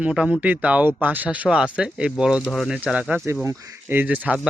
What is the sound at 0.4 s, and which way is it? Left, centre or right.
A man's voice, right.